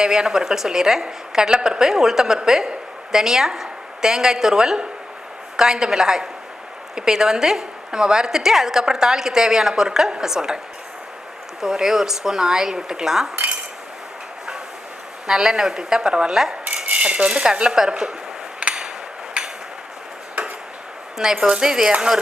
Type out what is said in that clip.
தேவையான பொருட்கள் சொல்லிடுறேன். கடலைப்பருப்பு, உளுத்தம்பருப்பு, தனியா, தேங்காய் துருவல், காய்ந்த மிளகாய். இப்போ இதை வந்து நம்ம வறுத்துட்டு அதுக்கப்புறம் தாளிக்க தேவையான பொருட்கள் நான் சொல்கிறேன். இப்போ ஒரே ஒரு ஸ்பூன் ஆயில் விட்டுக்கலாம். நல்லெண்ணெய் விட்டுக்கிட்டால் பரவாயில்ல. அடுத்து வந்து கடலைப்பருப்பு. நான் இப்போ வந்து இது 200.